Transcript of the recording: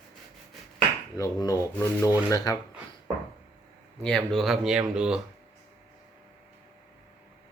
โหนกโหนกนูนๆนะครับ แง้มดูครับแง้มดู